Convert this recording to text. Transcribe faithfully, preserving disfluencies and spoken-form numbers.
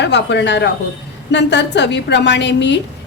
वापरणार आहोत. नंतर चवीप्रमाणे मीठ.